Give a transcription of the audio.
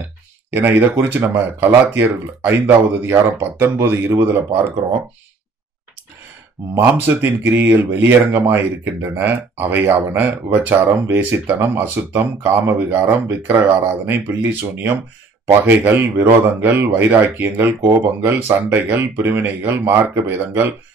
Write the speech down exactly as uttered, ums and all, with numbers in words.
ஏன்னா இதை குறித்து நம்ம கலாத்தியர் ஐந்தாவது அதிகாரம் பத்தொன்பது இருபதுல பார்க்கிறோம். மாம்சத்தின் கிரியைகள் வெளியரங்கமாய் இருக்கின்றன, அவையாவன விபச்சாரம், வேசித்தனம், அசுத்தம், காமவிகாரம், விக்கிரகாராதனை, பில்லி சூனியம், பகைகள், விரோதங்கள், வைராக்கியங்கள், கோபங்கள், சண்டைகள், பிரிவினைகள், மார்க்க பேதங்கள்.